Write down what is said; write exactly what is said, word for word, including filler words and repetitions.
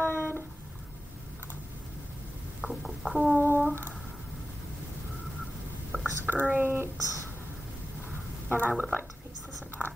Cool, cool, cool. Looks great. And I would like to paste this entire